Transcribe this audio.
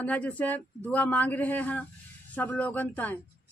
जैसे दुआ मांग रहे हैं सब लोगन ताईं।